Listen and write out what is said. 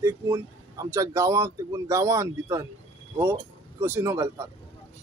तेकून आमच्या गांवाक तेकून गांवान भितर हो कसिनो घालतात.